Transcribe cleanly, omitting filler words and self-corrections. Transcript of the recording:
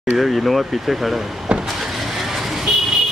इधर इनोवा पीछे खड़ा है।